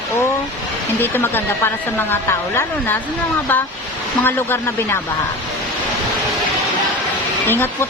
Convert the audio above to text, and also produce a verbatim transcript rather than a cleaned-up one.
O hindi ito maganda para sa mga tao, lalo na sa mga ba, mga lugar na binabaha. Ingat po.